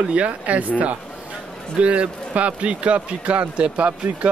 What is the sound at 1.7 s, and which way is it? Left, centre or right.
Speech, right.